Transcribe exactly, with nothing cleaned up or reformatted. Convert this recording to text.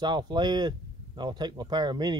Soft lead. I'll take my pair of mini.